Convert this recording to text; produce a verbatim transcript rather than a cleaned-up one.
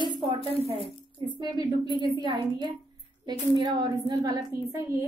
Cotton है, इसमें भी डुप्लीकेसी आई हुई है, लेकिन मेरा ओरिजिनल वाला पीस है ये।